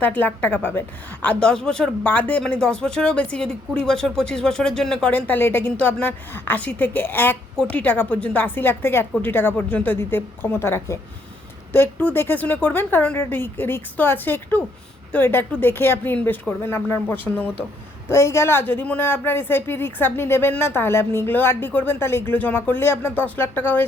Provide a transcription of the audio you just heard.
8 লাখ টাকা পাবেন। আর 10 বছর বাদে, মানে 10 বছরেরও বেশি, যদি 20 বছর 25 বছরের জন্য করেন, তাহলে এটা কিন্তু আপনার 80 থেকে 1 কোটি টাকা পর্যন্ত, 80 লাখ থেকে 1 কোটি টাকা পর্যন্ত দিতে ক্ষমতা রাখে। তো একটু দেখে শুনে করবেন, কারণ এটা রিস্ক তো আছে একটু। তো এটা একটু দেখে আপনি ইনভেস্ট করবেন আপনার পছন্দ মতো। তো এই গেল। আর যদি মনে হয় আপনার এসআইপি রিস্ক আপনি নেবেন না, তাহলে আপনি এগুলো আরডি করবেন। তাহলে এগুলো জমা করলেই আপনার 10 লাখ টাকা হয়ে।